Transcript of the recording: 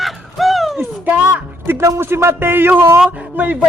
Iska! Tignan mo si Mateo ho! May